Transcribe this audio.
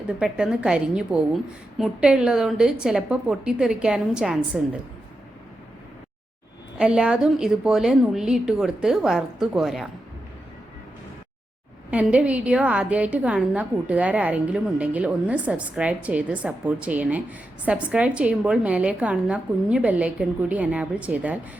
ഇത് പെട്ടെന്ന് കരിഞ്ഞു പോവും. മുട്ടയുള്ളതുകൊണ്ട് ചിലപ്പോൾ പൊട്ടിത്തെറിക്കാനും ചാൻസ് ഉണ്ട്. എല്ലാതും ഇതുപോലെ നുള്ളിയിട്ട് കൊടുത്ത് വറുത്ത് കോരാം. എന്റെ വീഡിയോ ആദ്യമായിട്ട് കാണുന്ന കൂട്ടുകാരാരെങ്കിലും ഉണ്ടെങ്കിൽ ഒന്ന് സബ്സ്ക്രൈബ് ചെയ്ത് സപ്പോർട്ട് ചെയ്യണേ. സബ്സ്ക്രൈബ് ചെയ്യുമ്പോൾ മേലെ കാണുന്ന കുഞ്ഞു ബെല്ലൈക്കൺ കൂടി എനാബിൾ ചെയ്താൽ